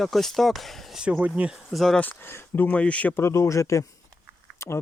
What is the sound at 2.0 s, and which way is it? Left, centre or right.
Speech, left.